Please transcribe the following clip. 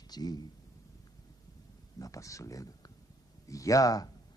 Напоследок. Я.